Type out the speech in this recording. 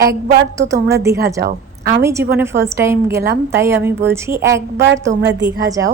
একবার তো তোমরা দীঘা যাও। আমি জীবনে ফার্স্ট টাইম গেলাম, তাই আমি বলছি একবার তোমরা দীঘা যাও।